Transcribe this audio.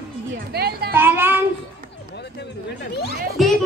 Parents.